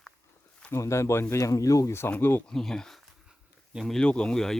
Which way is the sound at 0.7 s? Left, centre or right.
Left.